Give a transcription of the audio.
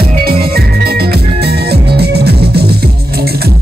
(no speech)